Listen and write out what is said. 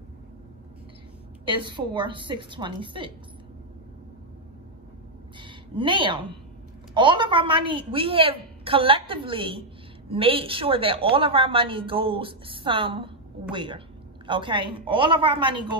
Is for 626. Now, all of our money, we have collectively made sure that all of our money goes somewhere, okay? All of our money goes.